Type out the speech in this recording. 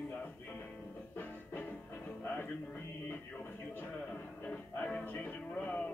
I please. I can read your future. I can change it round.